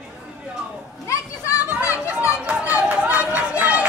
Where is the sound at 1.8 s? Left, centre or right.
Left.